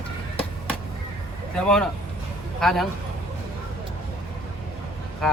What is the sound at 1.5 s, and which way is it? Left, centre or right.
Speech, centre.